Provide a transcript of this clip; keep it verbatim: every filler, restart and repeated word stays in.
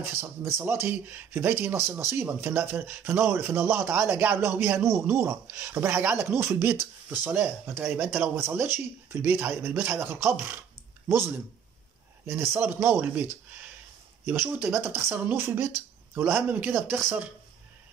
من صلاته في بيته نصيبا، فإن, فإنه فإن الله تعالى جعل له بها نور نورا. ربنا هيجعل لك نور في البيت في الصلاة. فأنت يبقى أنت لو ما صليتش في البيت هيبقى البيت هيبقى كالقبر مظلم، لأن الصلاة بتنور البيت. يبقى شوف انت، يبقى أنت بتخسر النور في البيت، والأهم من كده بتخسر.